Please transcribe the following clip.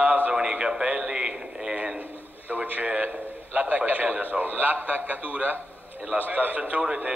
Naso, nei capelli e dove c'è la faccenda sopra. L'attaccatura? E la stazzatura.